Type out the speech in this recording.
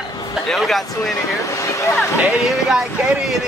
Yeah, we got two in here. They even got Katie in.